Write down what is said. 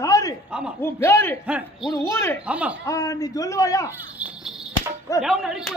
யாரு? ஆமா. உன் பேரு? உன் ஊரு? ஆமா. நீ சொல்லுவாயா? ஏன் உன்னை அடிக்க?